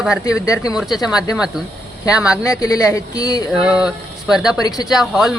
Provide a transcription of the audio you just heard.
भारतीय विद्यार्थी मोर्चाच्या माध्यमातून ह्या मागण्या केलेल्या आहेत की स्पर्धा परीक्षेच्या हॉल.